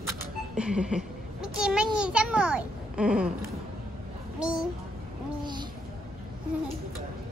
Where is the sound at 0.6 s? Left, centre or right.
Centre.